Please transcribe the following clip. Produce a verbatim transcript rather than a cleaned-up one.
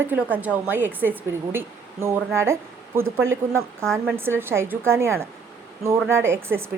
Kilo കഞ്ചാവുമായി excise പിടികൂടി. Nooranad Puthuppallikkunnam Khan മൻസിലിൽ Shaiju ഖാനെയാണ് Nooranad excise.